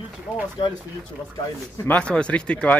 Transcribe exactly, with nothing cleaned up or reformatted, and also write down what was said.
YouTube, oh, was Geiles für YouTube, was Geiles. Macht mal was richtig geil.